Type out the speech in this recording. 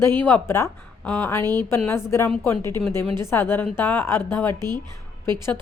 दही वापरा आणि 50 ग्राम क्वांटिटीमध्ये, म्हणजे साधारणतः अर्धा वाटीपेक्षा.